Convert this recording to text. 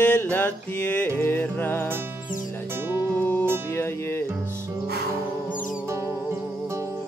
La tierra, la lluvia y el sol.